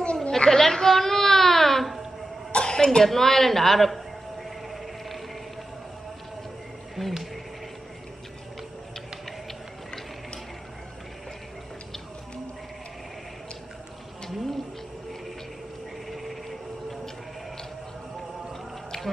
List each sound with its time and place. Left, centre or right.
0.0 s a sound: left
0.5 s baby cry: centre
2.5 s throat clearing: left
3.0 s a sound: centre
7.0 s speech: centre
14.3 s bird: centre
16.1 s music: centre